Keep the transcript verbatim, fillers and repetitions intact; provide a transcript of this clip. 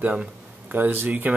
Them, because you can.